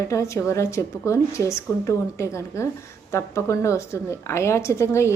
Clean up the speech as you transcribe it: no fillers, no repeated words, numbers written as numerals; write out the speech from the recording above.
చివర చెప్పుకొని చేసుకుంటూ ఉంటే కనుక తప్పకుండా వస్తుంది. అయాచితంగా.